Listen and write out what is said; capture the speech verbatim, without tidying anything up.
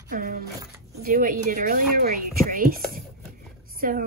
Um, do what you did earlier where you traced. So.